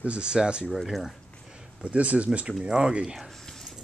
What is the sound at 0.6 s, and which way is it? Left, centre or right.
Speech, centre.